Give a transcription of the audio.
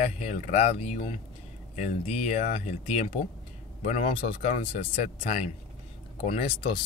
El radio, el día, el tiempo. Bueno, vamos a buscar un set time. Con estos.